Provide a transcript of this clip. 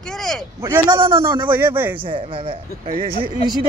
Get it. Yeah, no, no, no, no, no, wait, wait, wait, wait, wait. You see.